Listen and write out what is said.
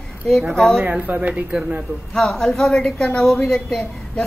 एक और अल्फाबेटिक करना है तो हाँ अल्फाबेटिक करना वो भी देखते हैं।